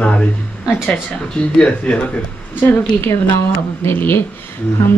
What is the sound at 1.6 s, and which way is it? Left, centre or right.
Speech, left.